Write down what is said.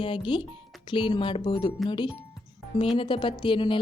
Clean ಮಾಡ್ಬೋದು. ನೋಡಿ, ಮೇಣದ ಬತ್ತಿಯನ್ನು.